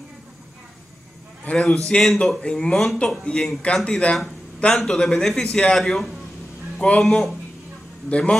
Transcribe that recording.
Reduciendo en monto y en cantidad tanto de beneficiario como de monto.